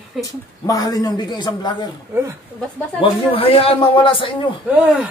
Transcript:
Mahalin yung bigay isang vlogger. Basbasan. Huwag niyo hayaan mawala sa inyo.